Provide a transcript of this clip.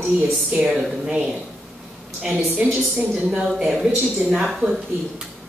Is scared of the man. And it's interesting to note that Richard did not put the